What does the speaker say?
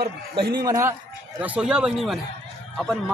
बहिनी मन हा, रसोईया बहिनी मन हा अपन।